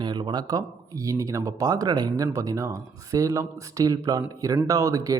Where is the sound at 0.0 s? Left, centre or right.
Right.